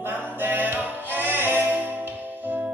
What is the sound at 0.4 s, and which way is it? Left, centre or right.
Music, right.